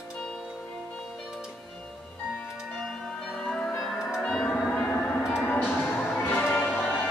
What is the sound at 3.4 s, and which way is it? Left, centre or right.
Music, centre.